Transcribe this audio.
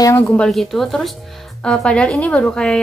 Yang ngegumpal gitu. Terus padahal ini baru kayak